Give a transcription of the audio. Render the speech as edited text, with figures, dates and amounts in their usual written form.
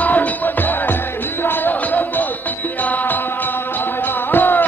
उपजे हीरा और मोतिया।